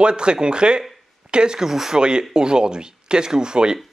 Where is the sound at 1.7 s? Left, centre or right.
Centre.